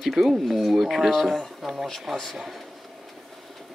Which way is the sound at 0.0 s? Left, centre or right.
Centre.